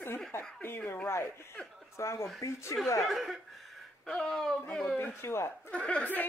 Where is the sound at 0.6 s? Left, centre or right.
Left.